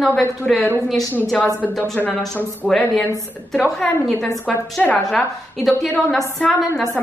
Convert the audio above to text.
Który również nie działa zbyt dobrze na naszą skórę, więc trochę mnie ten skład przeraża i dopiero na samym